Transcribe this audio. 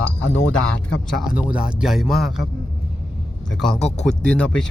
อโนดาตครับสระอโนดาตใหญ่มากครับ แต่ก่อนก็ขุดดินเอาไป